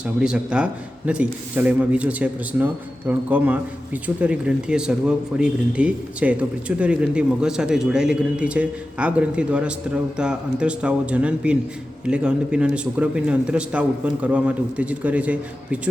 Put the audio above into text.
સાંભળી શકતા નથી. ચાલો, એમાં બીજો છે પ્રશ્ન 3 કમાં પિચ્યુટરી ગ્રંથિ એ સર્વોપરી ગ્રંથિ છે. તો પિચ્યુટરી ગ્રંથિ મગજ સાથે જોડાયેલી ગ્રંથિ છે. આ ગ્રંથિ દ્વારા સ્ત્રવતા અંતઃસ્ત્રાવો જનનપિંડ એટલે કે અંડપિંડ અને શુક્રપિંડને અંતઃસ્ત્રાવ ઉત્પન્ન કરવા માટે ઉત્તેજિત કરે છે.